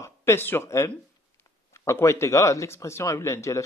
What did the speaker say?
P sur M à quoi est égal? L'expression غيولي عندي على.